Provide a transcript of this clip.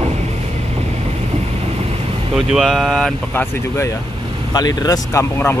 Tujuan Bekasi juga ya. Kalideres Kampung Rambutan.